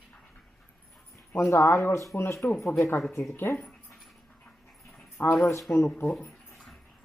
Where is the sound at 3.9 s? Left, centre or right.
Centre.